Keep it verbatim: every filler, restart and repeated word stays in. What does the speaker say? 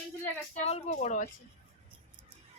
অল্প বড় আছে।